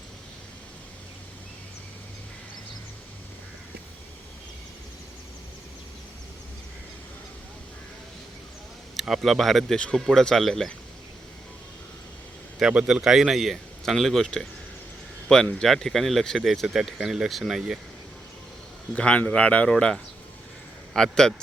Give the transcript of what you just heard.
आपला भारत देश खूप पुढं चाललेला आहे, त्याबद्दल काही नाही आहे, चांगली गोष्ट आहे. पण ज्या ठिकाणी लक्ष द्यायचं त्या ठिकाणी लक्ष नाही आहे. घाण राडारोडा. आत्ताच.